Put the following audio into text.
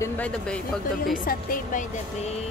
By the Bay, paggabi. Ito yung Satay by the Bay.